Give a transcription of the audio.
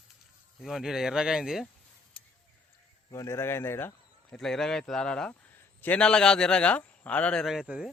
ఇదిగోండి ఇక్కడ ఎర్రగా అయింది. ఇదిగోండి ఎర్రగా అయింది. ఇక్కడ ఇట్లా ఎర్రగా అవుతుంది ఆడాడ. చేనాల కాదు ఎర్రగా, ఆడాడ ఎర్రగా అవుతుంది.